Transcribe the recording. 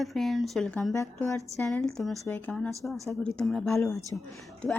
Friends, welcome back to our channel. তোমরা সবাই কেমন আছো? আশা করি তোমরা ভালো আছো। তো।